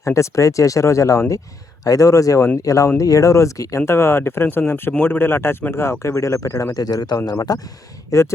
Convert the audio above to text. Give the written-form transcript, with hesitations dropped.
అంటే స్ప్రే చేసే రోజు ఎలా ఉంది, ఐదవ రోజు ఎలా ఉంది, ఏడవ రోజుకి ఎంత డిఫరెన్స్ ఉందని మూడు వీడియోలు అటాచ్మెంట్గా ఒకే వీడియోలో పెట్టడం అయితే జరుగుతూ ఉందన్నమాట. ఇది వచ్చి.